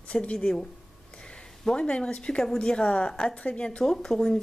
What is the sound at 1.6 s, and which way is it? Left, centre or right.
Speech, centre.